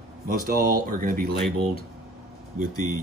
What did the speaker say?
Most all are going to be labeled with the